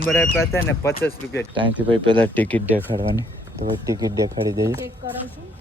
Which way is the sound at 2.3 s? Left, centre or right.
Centre.